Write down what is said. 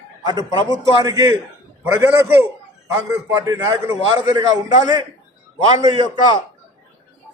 అటు ప్రభుత్వానికి, ప్రజలకు కాంగ్రెస్ పార్టీ నాయకులు వారధులుగా ఉండాలి. వాళ్ళ యొక్క.